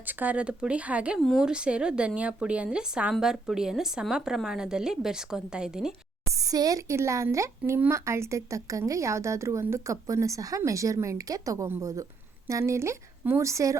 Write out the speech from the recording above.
ಅಚ್ಕಾರದ ಪುಡಿ ಹಾಗೆ 3 ಸೇರು ಧನಿಯಾ ಪುಡಿ ಅಂದರೆ ಸಾಂಬಾರು ಪುಡಿಯನ್ನು ಸಮ ಪ್ರಮಾಣದಲ್ಲಿ ಬೆರೆಸ್ಕೊತಾ ಇದ್ದೀನಿ. ಸೇರ್ ಇಲ್ಲ ಅಂದರೆ ನಿಮ್ಮ ಅಳತೆಗೆ ತಕ್ಕಂಗೆ ಯಾವುದಾದ್ರೂ ಒಂದು ಕಪ್ಪನ್ನು ಸಹ ಮೆಷರ್ಮೆಂಟ್ಗೆ ತೊಗೊಬೋದು. ನಾನಿಲ್ಲಿ 3 ಸೇರು.